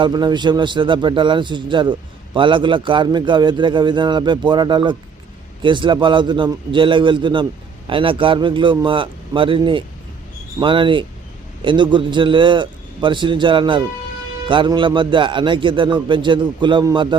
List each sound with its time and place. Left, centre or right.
0.0 s speech: centre